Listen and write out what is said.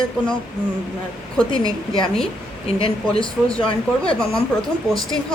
কোনো ক্ষতি নেই যে আমি Indian police force join করবো এবং আমার প্রথম পোস্টিং।